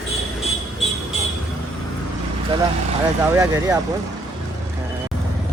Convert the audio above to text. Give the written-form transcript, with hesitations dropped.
चला, आता जाऊया घरी आपण.